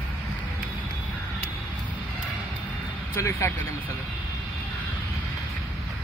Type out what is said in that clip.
चलो स्टार्ट करते हैं मसाला।